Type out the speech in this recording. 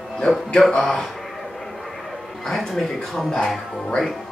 Nope, go. I have to make a comeback right.